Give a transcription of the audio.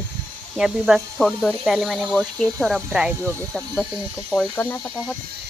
ये अभी बस थोड़ी देर पहले मैंने वॉश किए थे और अब ड्राई भी हो गए सब, बस इनको फोल्ड करना है फटाफट।